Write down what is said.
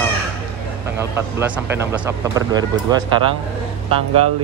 Tanggal 14 sampai 16 Oktober 2002, sekarang tanggal